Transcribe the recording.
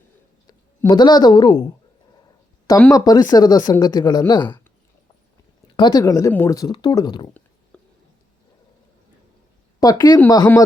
ಮೊದಲಾದವರು ತಮ್ಮ ಪರಿಸರದ ಸಂಗತಿಗಳನ್ನು ಕಥೆಗಳಲ್ಲಿ ಮೂಡಿಸೋದಕ್ಕೆ ತೊಡಗಿದ್ರು. ಫಕೀರ್ ಮಹಮ್ಮದ್.